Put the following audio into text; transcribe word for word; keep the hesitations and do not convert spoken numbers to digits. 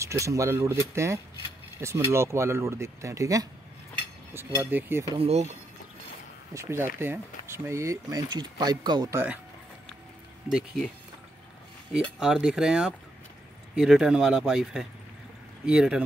Stressing वाला load देखते हैं, इसमें लॉक वाला लोड देखते हैं, ठीक है। इसके बाद देखिए फिर हम लोग इस पर जाते हैं। इसमें ये मेन चीज़ पाइप का होता है। देखिए ये आर देख रहे हैं आप, ये रिटर्न वाला पाइप है, ये रिटर्न।